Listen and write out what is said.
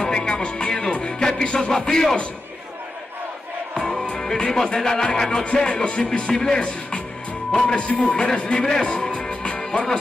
No tengamos miedo, que hay pisos vacíos. Venimos de la larga noche, los invisibles, hombres y mujeres libres. Por